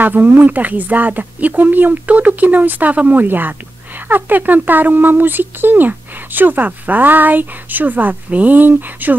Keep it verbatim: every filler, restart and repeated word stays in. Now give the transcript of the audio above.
Davam muita risada e comiam tudo que não estava molhado. Até cantaram uma musiquinha. Chuva vai, chuva vem, chuva.